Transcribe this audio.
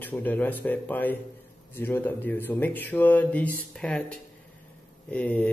To the Raspberry Pi Zero W. So make sure this pad is